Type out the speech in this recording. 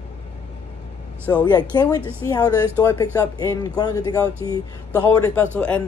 So yeah, can't wait to see how the story picks up in Guardians of the Galaxy, the Holiday Special, and